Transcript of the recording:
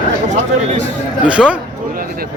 200।